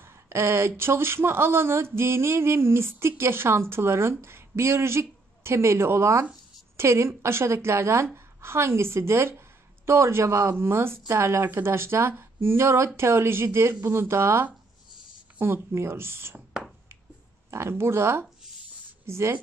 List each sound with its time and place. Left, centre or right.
0.0 s speech: right
16.3 s a sound: centre
17.5 s speech: right